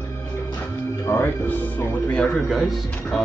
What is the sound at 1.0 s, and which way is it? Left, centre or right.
Music, left.